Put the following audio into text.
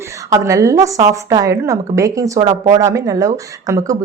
அது நல்லா சாஃப்டாகிடும். நமக்கு பேக்கிங் சோடா போடாமல் நல்லா நமக்கு.